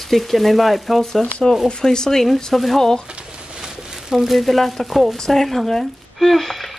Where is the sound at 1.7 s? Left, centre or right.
Centre.